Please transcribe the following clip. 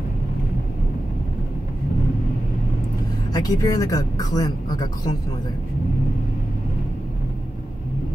I keep hearing like a clunk noise. Like.